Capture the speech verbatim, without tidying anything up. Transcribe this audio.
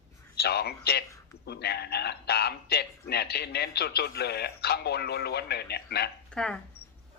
สองเจ็ดเนี่ยนะสามเจ็ดเนี่ยที่เน้นสุดๆเลย ข้างบนล้วนๆเลยเนี่ยนะ ค่ะ